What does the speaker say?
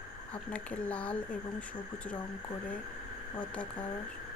আপনাকে লাল এবং সবুজ রং করে পতাকার।